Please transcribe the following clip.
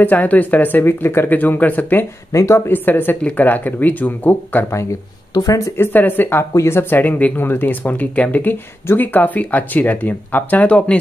चाहे तो इस तरह से भी क्लिक करके जूम कर सकते हैं, नहीं तो आप इस तरह से क्लिक करा कर भी जूम को कर पाएंगे। तो फ्रेंड्स इस तरह से आपको ये सब सेटिंग देखने को मिलती है इस फोन की कैमरे की, जो कि काफी अच्छी रहती है। आप चाहें तो अपने